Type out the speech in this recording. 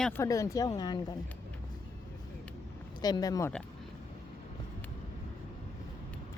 เนี่ยเขาเดินเที่ยวงานกัน เต็มไปหมดอ่ะ